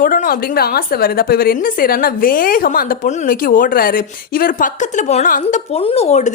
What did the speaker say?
தொடணும் அப்படிங்கிற ஆசை வருது. அப்ப இவர் என்ன செய்யறாருன்னா வேகமா அந்த பொண்ணு நோக்கி ஓடுறாரு. இவர் பக்கத்துல போனா அந்த பொண்ணு ஓடுது.